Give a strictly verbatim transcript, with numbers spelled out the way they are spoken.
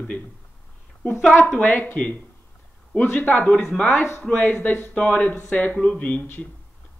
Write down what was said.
Dele. O fato é que os ditadores mais cruéis da história do século vinte.